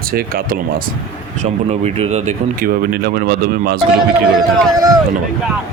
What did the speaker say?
হচ্ছে কাতল মাছ। সম্পূর্ণ ভিডিওটা দেখুন কিভাবে নিলামের মাধ্যমে মাছগুলো বিক্রি করে থাকে। ধন্যবাদ।